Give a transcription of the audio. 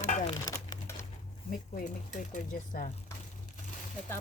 Agay. Mikwi, mikwi for Jessa. May.